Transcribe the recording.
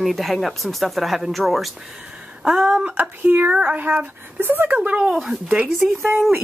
I need to hang up some stuff that I have in drawers. Up here I have, this is like a little daisy thing that